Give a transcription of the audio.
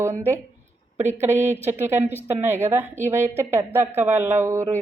ఉంది. ఇప్పుడు ఇక్కడ ఈ చెట్లు కనిపిస్తున్నాయి కదా, ఇవైతే పెద్ద అక్క వాళ్ళ ఊరు.